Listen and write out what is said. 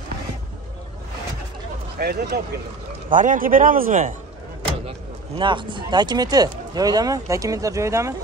Qayerdan topib kelding? Variantga beramizmi? Naqd. Dokumenti joyidami? Dokumentlar joyidami?